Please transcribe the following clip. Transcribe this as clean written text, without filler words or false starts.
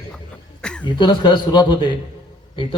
इथूनच खरं सुरुवात होते. इथून.